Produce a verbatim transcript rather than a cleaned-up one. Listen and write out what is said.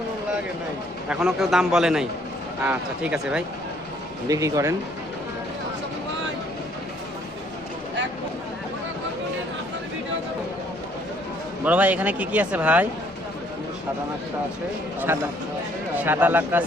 এখনো কেউ দাম বলে নাই। আচ্ছা ঠিক আছে ভাই, বিক্রি করেন। বড় ভাই এখানে কি কি আছে ভাই? সাদা নাকটা আছে, সাদা সাদা লাক্কা।